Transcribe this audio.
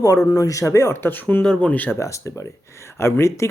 অরণ্য হিসাবে অর্থাৎ সুন্দরবন হিসাবে আসতে পারে। আর মৃত্তিকা।